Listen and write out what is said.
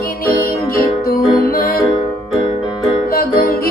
Kining gituman lagong.